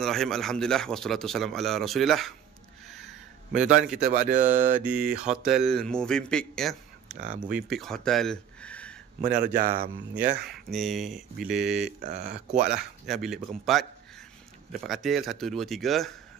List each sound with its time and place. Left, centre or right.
0.0 s speech: centre
3.5 s speech: centre
4.0 s speech: right
5.0 s speech: centre
7.2 s speech: right
7.5 s speech: centre
9.2 s speech: right
10.4 s speech: centre